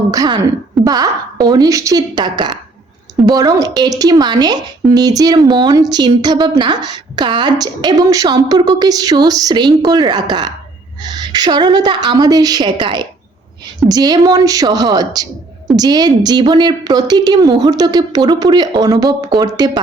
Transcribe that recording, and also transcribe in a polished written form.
অজ্ঞান বা অনিশ্চিত থাকা, বরং এটি মানে নিজের মন, চিন্তাভাবনা, কাজ এবং সম্পর্ককে সুশৃঙ্খল রাখা। সরলতা আমাদের শেখায়, যে মন সহজ, যে জীবনের প্রতিটি মুহূর্তকে পুরোপুরি অনুভব করতে।